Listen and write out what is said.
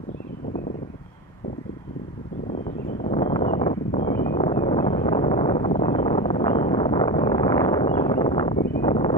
(no speech)